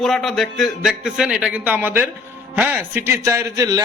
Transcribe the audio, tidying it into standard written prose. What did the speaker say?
পোড়াটা দেখতেছেন, এটা কিন্তু আমাদের হ্যাঁ সিটি চায়ের যে।